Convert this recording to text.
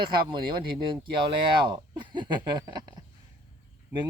ครับมื้อนี้วันที่ 1เกี่ยวแล้ว 1